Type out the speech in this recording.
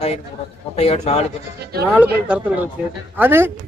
மொட்டையாடு 4 பல். 4 பல் தரத்தில் இருக்கு. அது?